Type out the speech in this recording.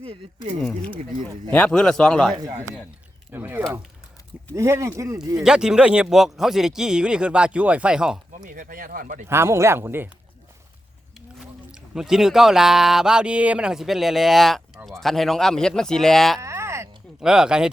ปิ้งกินก็ดีเลย แหผืนละ 200 นี่เฮ็ดให้กินดี อย่าถิ่มเด้อเหียบวก เขาสิได้จี้อีกนี่ คือว่าจูไว้ไฟเฮา บ่มีเพชรพญาธรบ่ได้ 5 โมงแลงพุ้นเด้ มันกินคือเก่าล่ะ บ่าวดี มันสิเป็นแหล่ๆ คันให้น้องอ้ำเฮ็ดมันสิแหล่ เออ คันให้